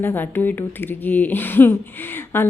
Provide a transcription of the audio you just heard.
అటు ఇటు తిరిగి అలా.